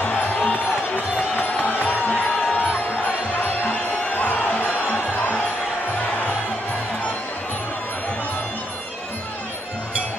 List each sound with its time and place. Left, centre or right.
0.0 s music: left
3.6 s music: left